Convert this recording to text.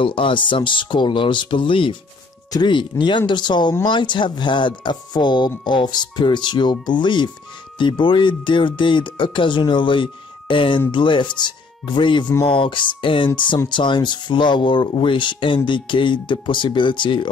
As some scholars believe. 3. Neanderthal might have had a form of spiritual belief. They buried their dead occasionally and left grave marks and sometimes flowers, which indicate the possibility.